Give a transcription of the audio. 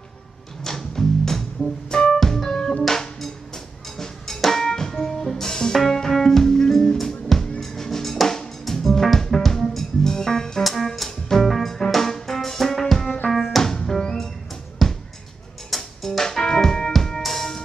(no speech)